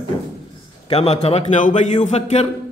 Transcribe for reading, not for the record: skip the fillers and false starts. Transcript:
كما تركنا أبي يفكر.